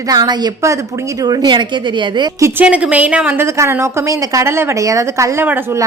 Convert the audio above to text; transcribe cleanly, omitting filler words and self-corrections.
ஆனால் எப்போ அது புடுங்கிட்டு விழுன்னு எனக்கே தெரியாது. கிச்சனுக்கு மெயினாக வந்ததுக்கான நோக்கமே இந்த கடலை வடை, அதாவது கடல வடை.